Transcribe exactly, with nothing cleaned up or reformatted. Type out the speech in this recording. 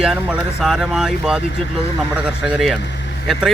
വളരെ സാരമായി ബാധിച്ചിട്ടുള്ളത് നമ്മുടെ കർഷകരെയാണ്. എത്രയോ.